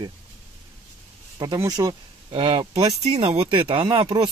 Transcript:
Потому что пластина вот эта, она просто.